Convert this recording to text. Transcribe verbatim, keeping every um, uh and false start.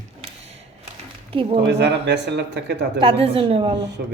কি বলবো, তবে যারা ব্যাচেলার থাকে তাদের তাদের জন্য ভালো।